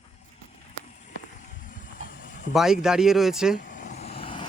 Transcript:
Bike দাঁড়িয়ে রয়েছে।